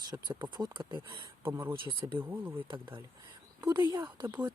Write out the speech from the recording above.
Щоб це пофоткати, поморочити собі голову і так далі. Буде ягода, буде.